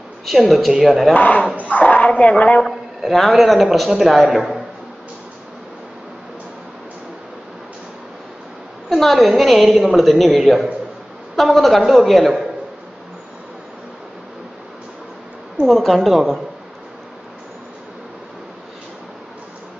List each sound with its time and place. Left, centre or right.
0.2 s a man's voice: centre
1.1 s speech: left
3.0 s a man's voice: centre
8.8 s a man's voice: centre
15.6 s a man's voice: centre